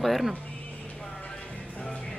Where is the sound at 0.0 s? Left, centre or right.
Centre.